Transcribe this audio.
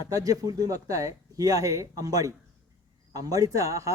हातात जे फूल तुम्ही बघताय ही आहे अंबाडी. अंबाडीचा हा.